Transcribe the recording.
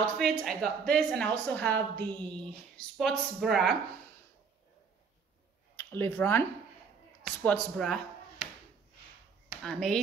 Outfit, I got this, and I also have the sports bra, Levron sports bra. Amazing.